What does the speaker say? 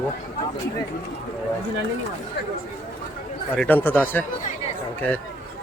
Return થતા છે, કારણ કે.